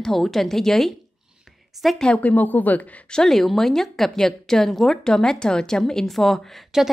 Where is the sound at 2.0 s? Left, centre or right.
Left.